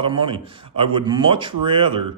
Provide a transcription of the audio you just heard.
Of money. I would much rather